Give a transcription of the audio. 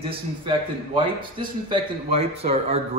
Disinfectant wipes. Disinfectant wipes are great.